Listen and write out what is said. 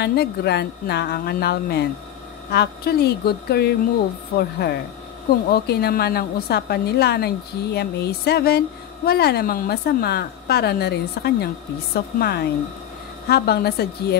Na-grant na ang annulment. Actually, good career move for her. Kung okay naman ang usapan nila ng GMA7, wala namang masama para na rin sa kanyang peace of mind. Habang nasa